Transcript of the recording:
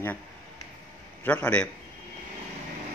Nha. Rất là đẹp.